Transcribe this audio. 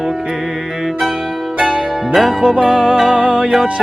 Не ховай очей.